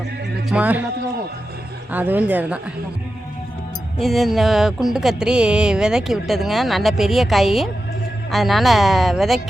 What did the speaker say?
அதுவும் சரிதான். இது இந்த குண்டு கத்திரி விதைக்கி விட்டதுங்க. நல்ல பெரிய காய், அதனால் விதைக்கி.